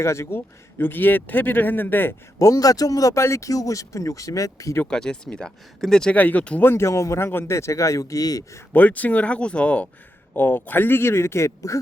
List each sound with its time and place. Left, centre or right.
0.0 s speech: left
2.4 s speech: left
4.9 s speech: centre
6.1 s speech: left
6.7 s speech: left
8.7 s speech: left
10.3 s speech: left